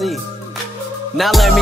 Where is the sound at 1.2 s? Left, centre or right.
Centre.